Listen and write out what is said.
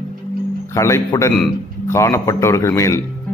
களைப்புடன் காணப்பட்டவர்கள் மேல்.